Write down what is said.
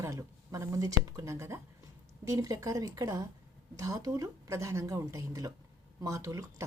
మనం ముందే చెప్పుకున్నాం కదా. దీని ప్రకారం ఇక్కడ ధాతువులు ప్రధానంగా ఉంటాయి, ఇందులో మాతువులు.